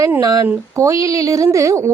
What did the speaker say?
நான் கோயிலிலிருந்து.